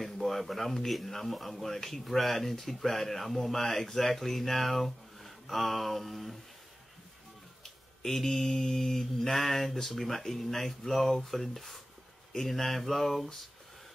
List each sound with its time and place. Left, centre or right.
0.0 s speech: centre
8.0 s speech: centre